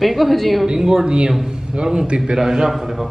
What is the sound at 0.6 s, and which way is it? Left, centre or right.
A man's voice, centre.